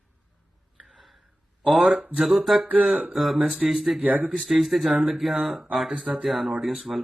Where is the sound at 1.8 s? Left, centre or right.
Right.